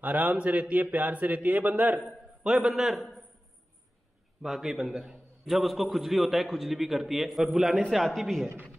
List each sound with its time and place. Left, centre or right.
0.0 s a man's voice: right
2.0 s a man's voice: centre
4.4 s a man's voice: centre